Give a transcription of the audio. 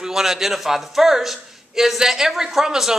We want to identify. The first is that every chromosome